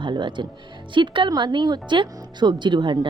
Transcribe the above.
ভালো আছেন। শীতকাল মানেই হচ্ছে সবজির ভাণ্ডার।